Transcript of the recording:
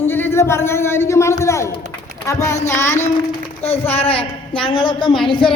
ഇംഗ്ലീഷിൽ പറഞ്ഞാൽ എനിക്ക് മനസ്സിലായി. അപ്പൊ ഞാനും സാറേ ഞങ്ങളൊക്കെ മനുഷ്യരാ.